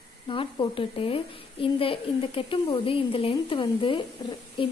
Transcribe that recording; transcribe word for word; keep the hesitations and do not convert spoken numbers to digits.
Not போட்டுட்டு இந்த இந்த கெட்டும்போது இந்த லென்த் வந்து.